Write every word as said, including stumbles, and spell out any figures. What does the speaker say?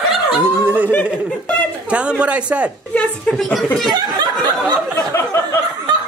Tell him what I said. Yes.